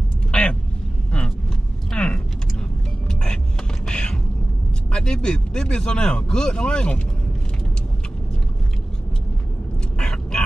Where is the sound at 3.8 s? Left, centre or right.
Left.